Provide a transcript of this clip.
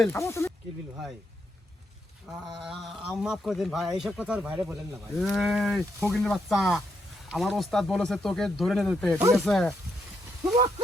কিলবিল ভাই, মাফ করে দিন ভাই, এইসব কথা আর বাইরে বলেন না ভাই। এই ফকিরের বাচ্চা, আমার ওস্তাদ বলেছে তোকে ধরে নিয়ে যেতে, ঠিক আছে?